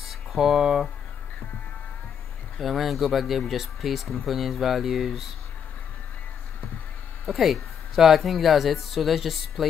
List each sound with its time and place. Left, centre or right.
0.0 s a sound: centre
2.6 s speech: centre
7.2 s speech: centre